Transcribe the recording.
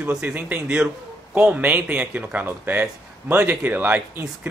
Se vocês entenderam, comentem aqui no canal do TF, mande aquele like, inscreva.